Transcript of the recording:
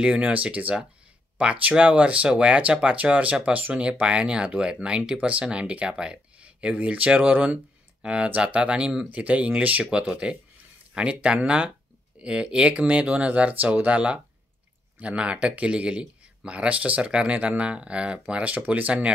युनिव्हर्सिटीचा. पाचव्या वर्ष, वयाच्या पाचव्या वर्षापासून हे पायाने अधू आहेत, 90% हँडिकॅप आहेत. हे व्हीलचेअरवरून जातात आणि तिथे इंग्लिश शिकवत होते. आणि त्यांना 1 मे 2014ला यांना अटक केली गेली. महाराष्ट्र सरकारने त्यांना, महाराष्ट्र पोलिसांनी.